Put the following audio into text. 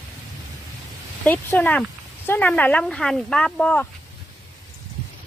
Tiếp số 5. Số 5 là Long Thành Ba Bo.